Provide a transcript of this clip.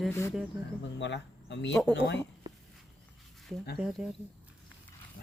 ดี๋ยว เดี๋ยว เดี๋ยว เบิ่งบ่ละ เอามีดน้อย เดี๋ยว เดี๋ยว เดี๋ยว เดี๋ยว